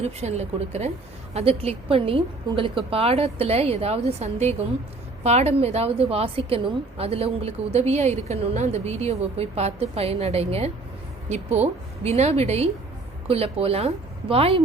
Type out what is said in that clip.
டிஸ்கிரிப்ஷனில் கொடுக்குறேன். அதை கிளிக் பண்ணி உங்களுக்கு பாடத்தில் ஏதாவது சந்தேகம், பாடம் ஏதாவது வாசிக்கணும், அதில் உங்களுக்கு உதவியாக இருக்கணும்னா அந்த வீடியோவை போய் பார்த்து பயனடைங்க. இப்போது வினாவிடைக்குள்ளே போகலாம். வாய்.